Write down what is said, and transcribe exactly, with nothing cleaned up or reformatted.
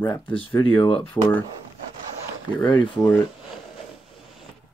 Wrap this video up for her. Get ready for it.